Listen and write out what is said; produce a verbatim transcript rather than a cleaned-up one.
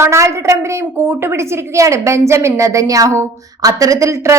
Donald ട്രംപിനെയും കൂട്ടുപിടിച്ചിരിക്കുകയാണ് Benjamin Netanyahu. അത്തരത്തിൽ.